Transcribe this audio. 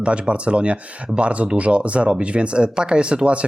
Dać Barcelonie bardzo dużo zarobić. Więc taka jest sytuacja.